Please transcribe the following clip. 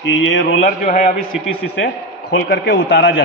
कि ये रोलर जो है अभी सीटीसी से खोल करके उतारा जा।